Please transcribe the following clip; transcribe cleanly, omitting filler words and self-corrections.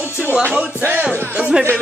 To a hotel. That's my favorite.